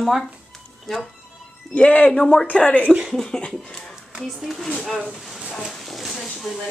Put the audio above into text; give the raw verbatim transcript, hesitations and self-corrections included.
More? Nope. Yay, no more cutting. He's thinking of, of potentially letting.